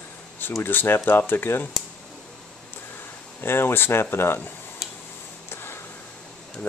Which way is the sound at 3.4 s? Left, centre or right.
Left.